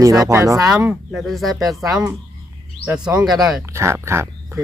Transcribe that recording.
นี่เนาะพ่อเนาะ 83แล้วก็ใส่83 82ก็ได้ ครับครับ